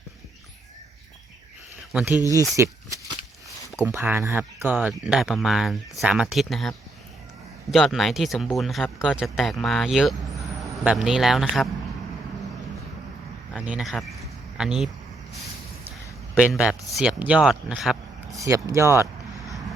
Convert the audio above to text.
วันที่ 20 กุมภานะครับ ก็ได้ประมาณ 3 อาทิตย์นะครับ ยอดไหนที่สมบูรณ์นะครับ ก็จะแตกมาเยอะแบบนี้แล้วนะครับ อันนี้นะครับ อันนี้เป็นแบบเสียบยอดนะครับ เสียบยอด